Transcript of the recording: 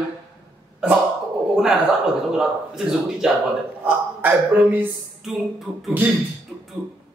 Kuna na sababu kizungu na kizungu teacher bonde. I promise to gift. To.